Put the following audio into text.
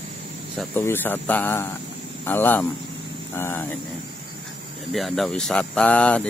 Satu wisata alam. Nah, ini. Jadi ada wisata di